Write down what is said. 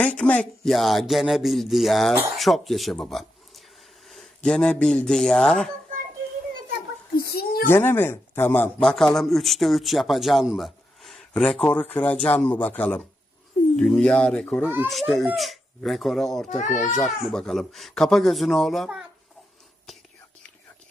Ekmek. Ya gene bildi ya. Çok yaşa baba. Gene bildi ya. Gene mi? Tamam. Bakalım 3'te 3 yapacaksın mı? Rekoru kıracaksın mı bakalım? Dünya rekoru 3'te 3. Rekora ortak olacak mı bakalım? Kapa gözünü oğlum. Geliyor, geliyor, geliyor.